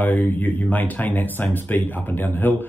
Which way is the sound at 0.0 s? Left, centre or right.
Left.